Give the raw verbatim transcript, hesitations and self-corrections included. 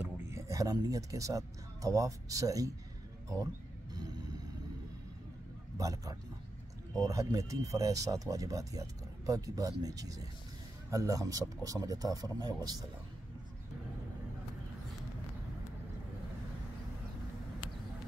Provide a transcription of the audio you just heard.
ज़रूरी है। एहराम नियत के साथ तवाफ़, सई और बाल काटना। और हज में तीन फ़राइज़ सात वाजिबात याद करो, बाकी बाद में चीज़ें। अल्लाह हम सबको समझ अता फ़रमाए। वस्सलाम।